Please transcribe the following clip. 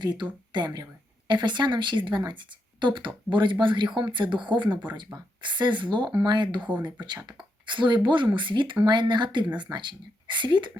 Світу темряви. Ефесянам 6.12. Тобто боротьба з гріхом – це духовна боротьба. Все зло має духовний початок. В Слові Божому світ має негативне значення. Світ.